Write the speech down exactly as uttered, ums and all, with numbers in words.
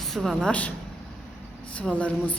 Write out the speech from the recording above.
Sıvalar. Sıvalarımız.